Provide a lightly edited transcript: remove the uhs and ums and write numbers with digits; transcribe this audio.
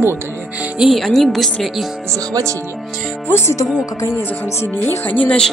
Работали, и они быстро их захватили. После того, как они захватили их, они начали